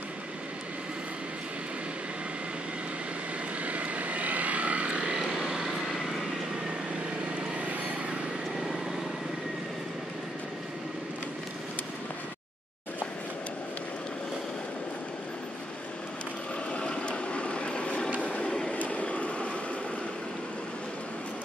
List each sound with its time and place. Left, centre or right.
3.6 s vehicle: right
5.3 s vehicle: centre
7.3 s vehicle: right
16.7 s vehicle: left
18.2 s train: left
18.9 s vehicle: left